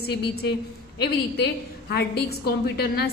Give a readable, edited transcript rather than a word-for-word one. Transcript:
છે. એવી રીતે હાર્ડ ડિસ્ક કોમ્પ્યુટરના.